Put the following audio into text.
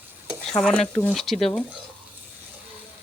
সামান্য একটু মিষ্টি দেবো।